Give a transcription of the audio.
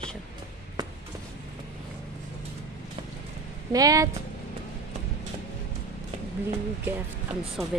Siya. Met Blue Gift and Souvenir.